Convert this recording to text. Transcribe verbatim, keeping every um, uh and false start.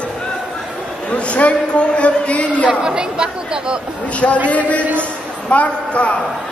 Lusenko Evgenia. Michalewicz Marta.